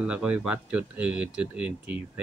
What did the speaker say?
เราก็ไปวัดจุดอื่น จุดอื่นกี่เซ